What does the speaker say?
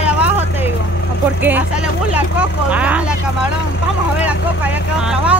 Allá abajo te digo. ¿Por qué? Hacerle burla a Coco, a Camarón. Vamos a ver a Coco, allá quedó trabado.